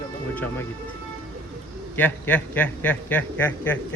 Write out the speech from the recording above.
O cama gitti. Gel gel gel gel gel gel gel.